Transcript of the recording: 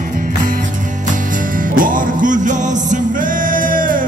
Orgulhosamente.